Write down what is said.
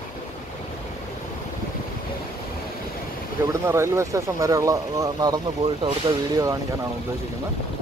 ഇവിടുന്ന് railway station വരെയുള്ള നടന്നു പോയിട്ട് അവിടുത്തെ വീഡിയോ കാണിക്കാനാണ് ഉദ്ദേശിക്കുന്നത്.